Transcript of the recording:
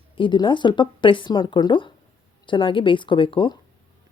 ಇದನ್ನು ಸ್ವಲ್ಪ ಪ್ರೆಸ್ ಮಾಡಿಕೊಂಡು ಚೆನ್ನಾಗಿ ಬೇಯಿಸ್ಕೋಬೇಕು.